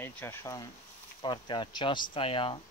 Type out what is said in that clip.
Aici, așa, în partea aceasta, ea.